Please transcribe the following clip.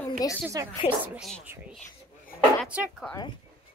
And this is our Christmas tree. That's our car.